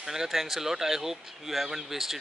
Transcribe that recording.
मैंने कहा thanks a lot, I hope you haven't wasted.